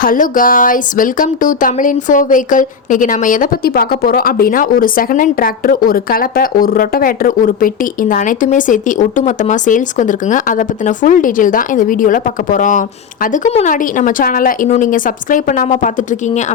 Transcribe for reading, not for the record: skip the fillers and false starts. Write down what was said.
Hello guys, welcome to Tamil Info Vehicle. இன்றைக்கி நம்ம எதை பற்றி பார்க்க போகிறோம் அப்படின்னா, ஒரு second hand tractor, ஒரு கலப்பை, ஒரு ரொட்டவேட்டர், ஒரு பெட்டி, இந்த அனைத்துமே சேர்த்து ஒட்டுமொத்தமாக சேல்ஸ்க்கு வந்திருக்குங்க. அதை பற்றின ஃபுல் டீட்டெயில் தான் இந்த வீடியோவில் பார்க்க போகிறோம். அதுக்கு முன்னாடி நம்ம சேனலை இன்னும் நீங்கள் சப்ஸ்கிரைப் பண்ணாமல் பார்த்துட்ருக்கீங்க.